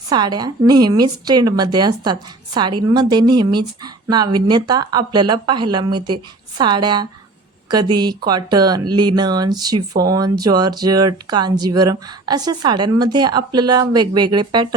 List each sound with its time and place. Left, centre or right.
0.1 s speech: centre